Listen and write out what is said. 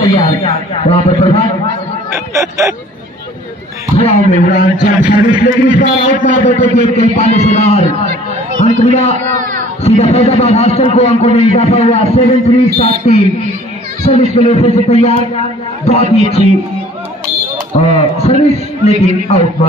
तैयार वहां पर प्रभात हवाओं में उड़ान जंप सर्विस, लेकिन इस बार आउट मार बैठे गेंद कहीं पाले से बाहर। अंक मिला सीधा फैजाबाद हॉस्टल को, अंकों में इजाफा हुआ 7-3 7-3। सर्विस के लिए फिर से तैयार, बहुत ही अच्छी सर्विस लेकिन आउट।